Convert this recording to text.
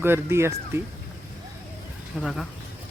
गर्दी असती. हे बघा.